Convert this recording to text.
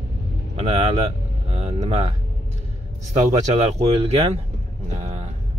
Mana hali nima, stolbachalar qo'yilgan.